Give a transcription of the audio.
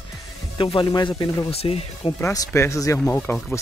Então vale mais a pena para você comprar as peças e arrumar o carro que você